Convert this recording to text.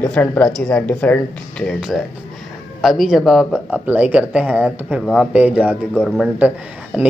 Different branches हैं, different trades हैं। अभी जब आप अप्लाई करते हैं तो फिर वहाँ पे जाके गवर्नमेंट।